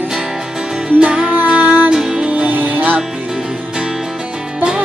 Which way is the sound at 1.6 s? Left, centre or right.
Right.